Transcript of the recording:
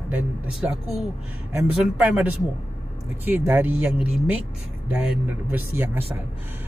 Dan tak silap aku, Amazon Prime ada semua. Okay, dari yang remake dan versi yang asal.